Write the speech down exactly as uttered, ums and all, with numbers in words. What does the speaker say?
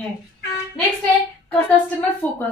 है। नेक्स्ट है customer focus.